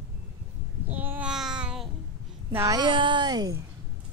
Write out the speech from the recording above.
Nội ơi.